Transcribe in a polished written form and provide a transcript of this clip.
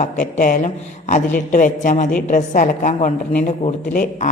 ബക്കറ്റായാലും അതിലിട്ട് വെച്ചാൽ മതി. ഡ്രസ്സ് അലക്കാൻ കൊണ്ടുവരുന്നതിന്റെ കൂടുതൽ.